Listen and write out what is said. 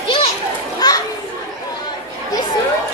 Do it.